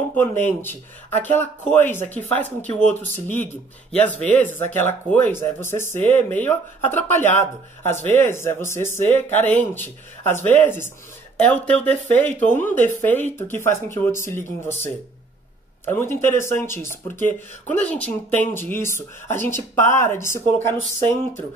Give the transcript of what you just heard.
Componente, aquela coisa que faz com que o outro se ligue. E às vezes aquela coisa é você ser meio atrapalhado, às vezes é você ser carente, às vezes é o teu defeito ou um defeito que faz com que o outro se ligue em você. É muito interessante isso, porque quando a gente entende isso, a gente para de se colocar no centro.